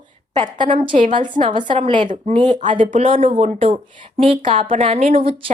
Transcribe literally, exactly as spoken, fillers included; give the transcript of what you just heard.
పెత్తనం చేయవలసిన అవసరం లేదు. నీ అదుపులో నువ్వు ఉంటూ నీ కాపురాన్ని నువ్వు.